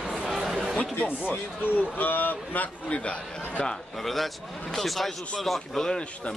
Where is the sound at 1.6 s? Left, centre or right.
Left.